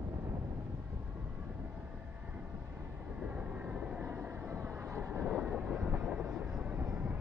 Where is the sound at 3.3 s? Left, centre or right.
Centre.